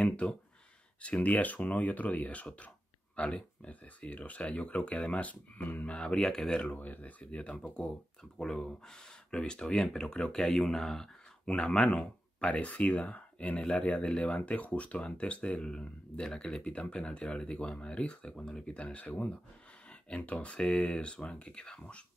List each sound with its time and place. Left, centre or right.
0.0 s speech: left
5.9 s speech: centre
6.7 s speech: left
8.2 s speech: centre
11.4 s speech: left
19.9 s a sound: left
20.4 s speech: left